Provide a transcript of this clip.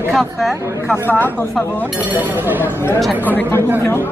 Café, café, por favor. Czy jakkolwiek tam mówią.